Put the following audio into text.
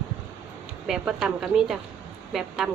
แบบบ่ตำก็มีจ้ะ แบบตำ